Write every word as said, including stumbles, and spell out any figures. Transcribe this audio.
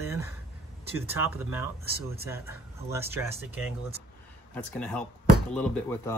In to the top of the mount, so it's at a less drastic angle. It's, that's gonna help a little bit with uh,